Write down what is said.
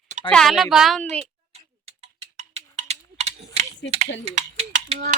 చాలా బాగుంది.